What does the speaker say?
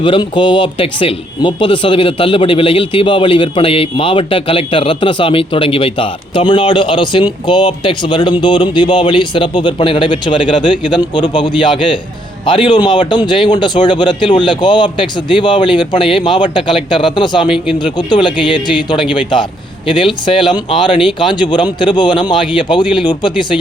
கோஆப்டெக்ஸில் 30% தள்ளுபடி விலையில் தீபாவளி விற்பனையை மாவட்ட கலெக்டர் ரத்னசாமி தொடங்கி வைத்தார். தமிழ்நாடு அரசின் கோஆப்டெக்ஸ் வருடந்தோறும் தீபாவளி சிறப்பு விற்பனை நடைபெற்று வருகிறது. இதன் ஒரு பகுதியாக அரியலூர் மாவட்டம் ஜெயங்கொண்ட சோழபுரத்தில் உள்ள கோஆப்டெக்ஸ் தீபாவளி விற்பனையை மாவட்ட கலெக்டர் ரத்னசாமி இன்று குத்துவிளக்கு ஏற்றி தொடங்கி வைத்தார். இதில் சேலம், ஆரணி, காஞ்சிபுரம், திருபுவனம் ஆகிய பகுதிகளில் உற்பத்தி செய்ய